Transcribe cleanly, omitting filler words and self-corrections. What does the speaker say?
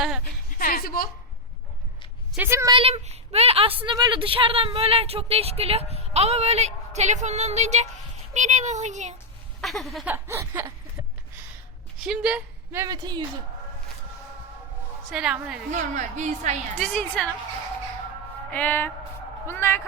Sesi bu. Sesim böyle aslında böyle dışarıdan böyle çok değişik geliyor. Ama böyle telefondan duyunca merhaba hocam. Şimdi Mehmet'in yüzü. Selamünaleyküm. Normal bir insan yani. Düz insanım. Bunlar.